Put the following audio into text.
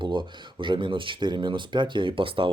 Було вже мінус 4, мінус 5, я її поставив.